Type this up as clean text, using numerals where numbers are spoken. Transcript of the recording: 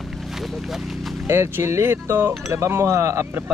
El chilito, le vamos a preparar.